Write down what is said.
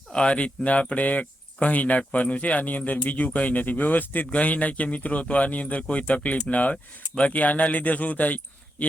આ રીતના આપણે ઘહી નાખવાનું છે. આની અંદર બીજું કંઈ નથી. વ્યવસ્થિત ઘહી નાખીએ મિત્રો તો આની અંદર કોઈ તકલીફ ના આવે. બાકી આના લીધે શું થાય?